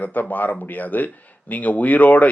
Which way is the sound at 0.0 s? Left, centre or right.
Left.